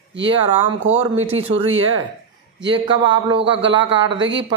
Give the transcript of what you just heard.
ये हरामखोर मीठी छुरी है, ये कब आप लोगों का गला काट देगी।